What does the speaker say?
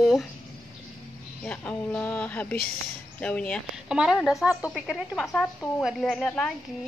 Ya Allah, habis daunnya. Kemarin ada satu, pikirnya cuma satu, nggak dilihat-lihat lagi.